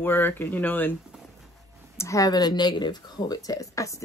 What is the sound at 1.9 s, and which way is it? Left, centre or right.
A woman's voice, centre.